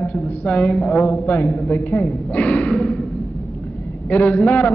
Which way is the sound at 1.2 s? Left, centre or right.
Left.